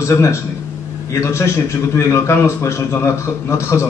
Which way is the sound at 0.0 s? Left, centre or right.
Left.